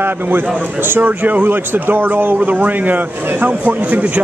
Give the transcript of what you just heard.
And with Sergio, who likes to dart all over the ring, how important do you think the jab